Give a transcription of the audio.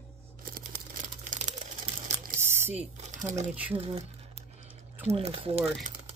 Let's see how many children. 24.